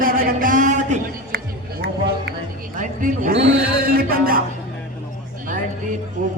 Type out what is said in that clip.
Gangavathi. Over 19. 3-2ರಲ್ಲಿ ಪಂದ್ಯ. 19.